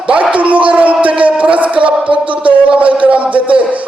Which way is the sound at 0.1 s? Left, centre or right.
Right.